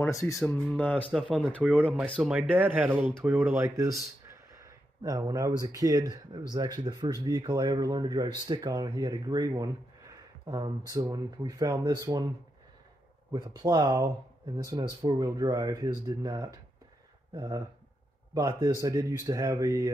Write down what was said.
Want to see some stuff on the Toyota? My dad had a little Toyota like this when I was a kid. It was actually the first vehicle I ever learned to drive stick on. He had a gray one. So when we found this one with a plow, and this one has four-wheel drive, his did not. Bought this. I did used to have a